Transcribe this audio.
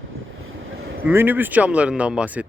Minibüs camlarından bahsetmek.